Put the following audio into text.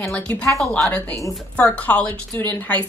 And like you pack a lot of things for a college student, high